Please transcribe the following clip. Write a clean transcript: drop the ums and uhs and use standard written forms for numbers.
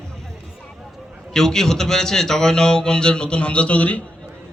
কেউ কি হতে পেরেছে চাঁপাইনবাবগঞ্জের নতুন হামজা চৌধুরী?